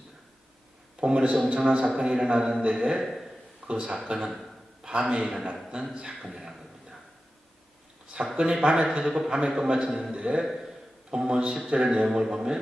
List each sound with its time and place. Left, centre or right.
1.0 s a man's voice: centre
3.0 s a sound: centre
3.7 s a man's voice: centre
8.1 s a man's voice: centre
10.4 s a man's voice: centre
11.1 s a man's voice: centre